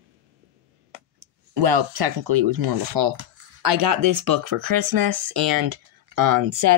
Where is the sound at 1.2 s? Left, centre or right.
Right.